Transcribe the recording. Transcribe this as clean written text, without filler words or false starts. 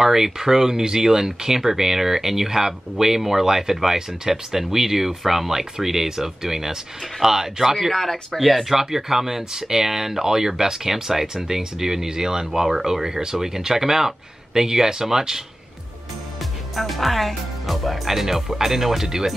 Are a pro New Zealand camper vanner and you have way more life advice and tips than we do from like 3 days of doing this, drop your not experts. Yeah, drop your comments and all your best campsites and things to do in New Zealand while we're over here so we can check them out. Thank you guys so much. Oh, bye. Oh, bye. I didn't know what to do with